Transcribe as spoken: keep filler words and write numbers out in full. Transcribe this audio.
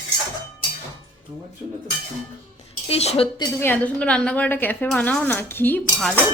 তোমার জন্য তো ঠিক। এই সত্যি তুমি এত সুন্দর রান্না করে একটা ক্যাফে বানাও না, কি ভালো।